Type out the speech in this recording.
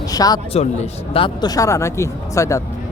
47। দাঁত তো সারা নাকি ছয় দাঁত?